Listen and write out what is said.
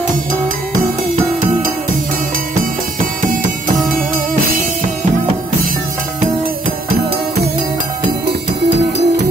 (no speech)